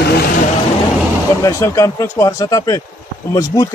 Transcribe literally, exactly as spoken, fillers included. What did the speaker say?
लोग भी यहाँ आए हैं और नेशनल कॉन्फ्रेंस को हर सतह पे मजबूत।